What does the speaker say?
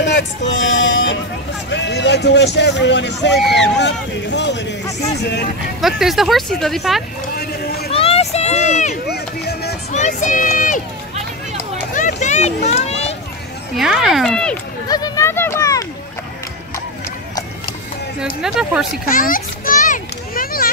BMX Club. We'd like to wish everyone a safe and happy holiday season. Look, there's the horsey, Lily Pad. Horsey! Horsey! They're big, Mommy. Yeah. Horsey! There's another one. There's another horsey coming. That looks fun. Remember